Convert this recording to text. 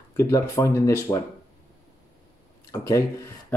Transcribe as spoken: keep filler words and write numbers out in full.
Good luck finding this one. Okay.